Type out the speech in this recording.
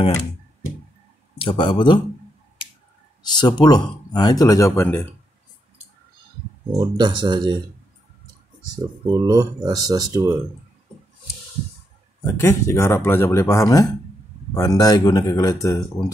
Dapat apa tu? 10. Ha, itulah jawapan dia. Mudah saja. 10 asas 2. Okey, cikgu harap pelajar boleh faham ya. Pandai guna kalkulator untuk